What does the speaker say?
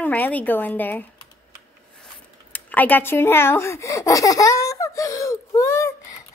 Riley go in there? I got you now. What?